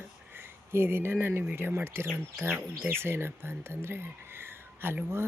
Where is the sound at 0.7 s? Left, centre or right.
Right.